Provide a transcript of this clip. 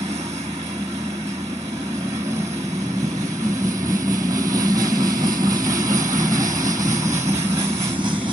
(no speech)